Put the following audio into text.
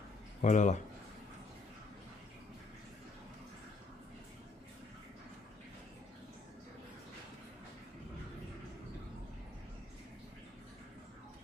Olha lá.